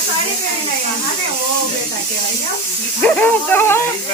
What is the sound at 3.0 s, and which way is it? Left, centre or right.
Dog, centre.